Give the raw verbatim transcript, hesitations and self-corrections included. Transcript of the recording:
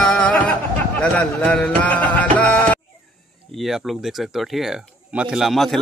ला ला ला ला। ये आप लोग देख सकते हो, ठीक है। मत हिला मत हिला।